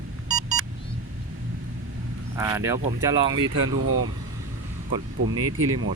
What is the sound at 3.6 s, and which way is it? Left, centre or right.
Speech, right.